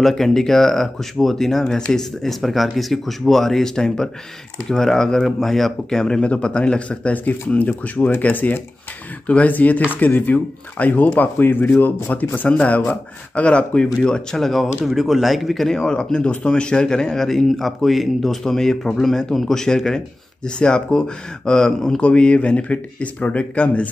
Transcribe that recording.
Candy का खुशबू होती है ना, वैसे इस प्रकार की इसकी खुशबू आ रही है इस टाइम पर, क्योंकि अगर भाई आपको कैमरे में तो पता नहीं लग सकता इसकी जो खुशबू है कैसी है। तो गाइज़ ये थे इसके review. I hope आपको ये वीडियो बहुत ही पसंद आया होगा। अगर आपको ये वीडियो अच्छा लगा हो तो वीडियो को लाइक भी करें और अपने दोस्तों में शेयर करें। अगर आपको इन दोस्तों में ये प्रॉब्लम है तो उनको शेयर करें, जिससे आपको उनको भी ये बेनिफिट इस प्रोडक्ट का मिल सके।